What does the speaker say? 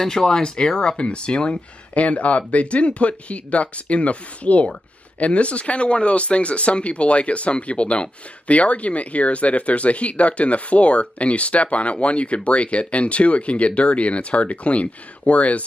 Centralized air up in the ceiling, and they didn't put heat ducts in the floor. And this is kind of one of those things that some people like it, some people don't. The argument here is that if there's a heat duct in the floor and you step on it, one, you could break it, and two, it can get dirty and it's hard to clean. Whereas